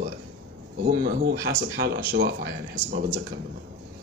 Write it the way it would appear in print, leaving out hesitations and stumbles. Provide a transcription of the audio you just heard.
وهو حاسب حاله على الشوافعة يعني حسب ما بتذكر منه.